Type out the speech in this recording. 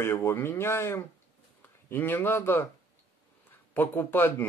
Его меняем, и не надо покупать.